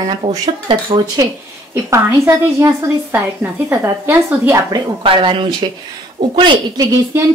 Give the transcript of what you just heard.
પોષક તત્વો છે એ પાણી સાથે જ્યાં સુધી સેટ નથી થતા ત્યાં સુધી આપણે ઉકાળવાનું છે. ઉકળે એટલે ગેસની.